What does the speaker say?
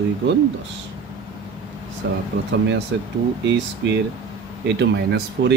2 গুণ 10। চাবা, প্ৰথমে আছে 2a square, এইটো মাইনাছ 4।